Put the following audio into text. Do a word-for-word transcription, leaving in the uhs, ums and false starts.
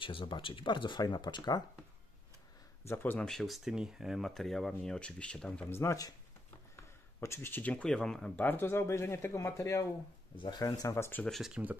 Zobaczyć. Bardzo fajna paczka. Zapoznam się z tymi materiałami i oczywiście dam Wam znać. Oczywiście dziękuję Wam bardzo za obejrzenie tego materiału. Zachęcam Was przede wszystkim do